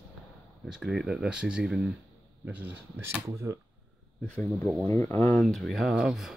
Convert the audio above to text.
It's great that this is the sequel to it. They finally brought one out, and we have